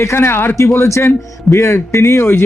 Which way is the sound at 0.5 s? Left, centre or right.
Left.